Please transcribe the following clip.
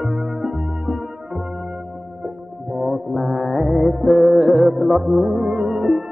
បងស្នេហ៍ស្ទើរស្លុត។